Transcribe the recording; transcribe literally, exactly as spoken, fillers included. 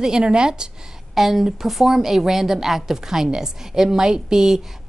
The internet and perform a random act of kindness. It might be